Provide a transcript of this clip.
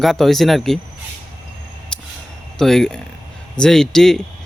গাঁথা হয়েছে না আর কি। তো যে ইটটি।